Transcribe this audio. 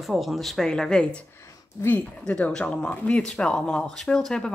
De volgende speler weet wie het spel allemaal al gespeeld hebben.